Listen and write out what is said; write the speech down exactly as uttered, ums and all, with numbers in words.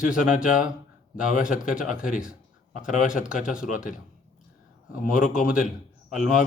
इसवी सनाच्या दहाव्या शतकाच्या अखेरीस, अकराव्या शतकाच्या सुरुवातीला मोरोक्कोमधील अल्मा.